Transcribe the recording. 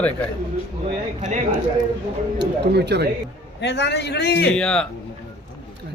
आहे काय? तुम्ही विचारा की. मी या.